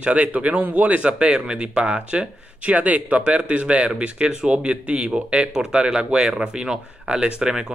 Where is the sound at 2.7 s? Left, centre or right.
Right.